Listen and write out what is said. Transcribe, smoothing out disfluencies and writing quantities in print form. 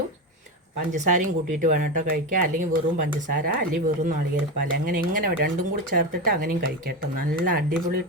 പഞ്ചസാരയും കൂട്ടിയിട്ട് വേണം കേട്ടോ കഴിക്കുക. അല്ലെങ്കിൽ വെറും പഞ്ചസാര, അല്ലെങ്കിൽ വെറും നാളികേരപ്പാൽ, അങ്ങനെ എങ്ങനെ രണ്ടും കൂടി ചേർത്തിട്ട് അങ്ങനെയും കഴിക്കാം കേട്ടോ. നല്ല അടിപൊളി.